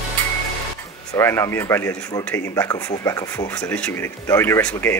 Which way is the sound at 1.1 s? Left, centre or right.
Centre.